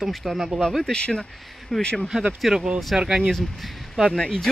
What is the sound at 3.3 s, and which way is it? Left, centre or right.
Speech, centre.